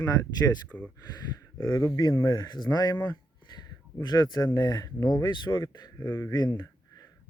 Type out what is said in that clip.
Чеського. Рубін ми знаємо. Вже це не новий сорт. Він